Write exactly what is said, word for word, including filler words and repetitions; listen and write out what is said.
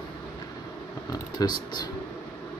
Test.